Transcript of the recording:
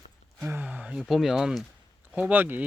이거 보면 호박이.